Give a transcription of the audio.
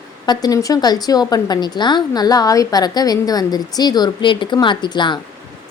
10 நிமிஷம் கழித்து ஓப்பன் பண்ணிக்கலாம். நல்லா ஆவி பறக்க வெந்து வந்துருச்சு. இது ஒரு பிளேட்டுக்கு மாற்றிக்கலாம்.